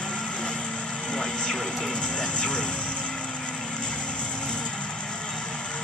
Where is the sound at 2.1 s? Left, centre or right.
Left.